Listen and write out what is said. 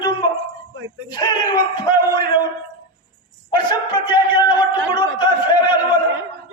ಕುಟುಂಬ ಸೇರಿರುವಂತಹ ಊರಿನವರು ವರ್ಷ ಪ್ರತಿಯಾಗಿ ಎಲ್ಲ ಒಟ್ಟು ಕೊಡುವಂತಹ ಸೇವೆ ಅಲ್ವಲ್ಲ.